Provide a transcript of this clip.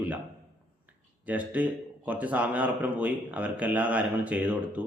ഇല്ല. ജസ്റ്റ് കുറച്ച് സ്വാമിമാരൊപ്പം പോയി അവർക്ക് എല്ലാ കാര്യങ്ങളും ചെയ്തു കൊടുത്തു.